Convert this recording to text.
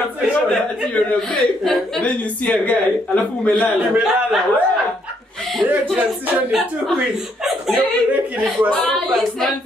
Ati you're on a break, then you see a guy, alafu umelala. Nimelala, we. Hiyo transition ni too quick. Hiyo break ilikuwa so fast. Listen.